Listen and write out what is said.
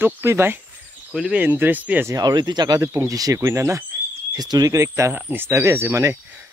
Dukh bi pai, hoile bi interest bi ase. Aru etu jaga te pungjise koina na, historical ekta nisna bi ase, mane.